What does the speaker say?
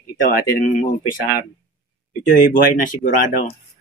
Ito ating umpisahan. Ito ay buhay na sigurado.